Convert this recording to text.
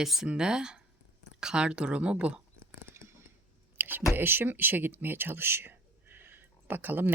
Kar durumu bu. Şimdi eşim işe gitmeye çalışıyor. Bakalım.